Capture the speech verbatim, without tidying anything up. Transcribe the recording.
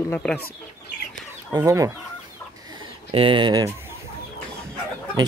Tudo lá pra cima. Então vamos lá. É... A gente